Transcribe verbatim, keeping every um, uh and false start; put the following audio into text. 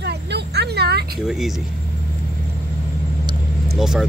No, I'm not. Do it easy. A little farther.